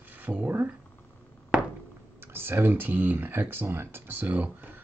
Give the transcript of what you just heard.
4. 17. Excellent. So